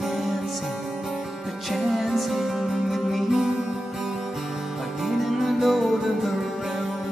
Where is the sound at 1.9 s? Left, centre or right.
Centre.